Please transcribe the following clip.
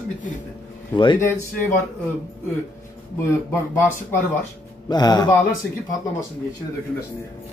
Bitti gitti. Vay. Bir de şey var, bağırsakları var. Ha. Onu bağlarsın ki patlamasın diye, içine dökülmesin diye.